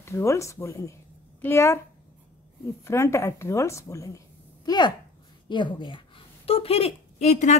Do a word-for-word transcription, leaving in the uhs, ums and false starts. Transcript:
Arterioles बोलेंगे। Clear? Efferent arterioles बोलेंगे। Clear? ये हो गया। तो फिर इतना।